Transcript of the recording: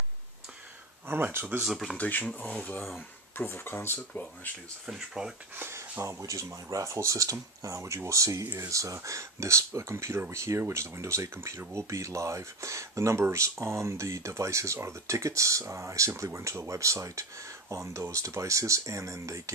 Alright, so this is a presentation of proof of concept. Well, actually it's the finished product, which is my raffle system, which you will see is this computer over here, which is the Windows 8 computer, will be live. The numbers on the devices are the tickets. I simply went to the website on those devices and then they